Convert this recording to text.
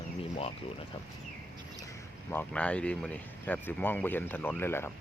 มีหมอกอยู่นะครับ หมอกหนาดีมื้อนี้แทบสิมองบ่เห็นถนนเลยแหละครับ